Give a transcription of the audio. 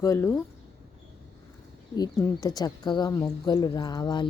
మొగ్గలు ఇంత చక్కగా మొగ్గలు రావాలి.